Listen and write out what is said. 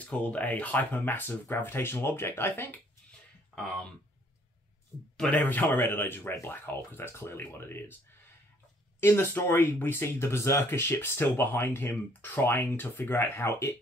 It's called a hypermassive gravitational object, I think. But every time I read it, I just read black hole, because that's clearly what it is. In the story, we see the Berserker ship still behind him, trying to figure out how it